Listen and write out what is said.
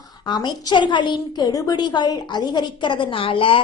அமைச்சர்களின் கெடுபிடிகள் அதிகரிக்கிறதுனால.